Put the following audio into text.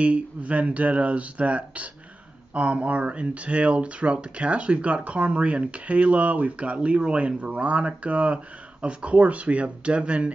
Vendettas that are entailed throughout the cast. We've got Carmarie and Kayla. We've got Leroy and Veronica. Of course, we have Devin